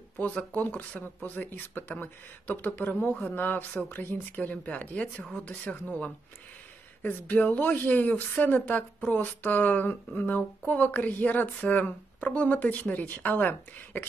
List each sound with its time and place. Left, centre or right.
0.2 s speech: left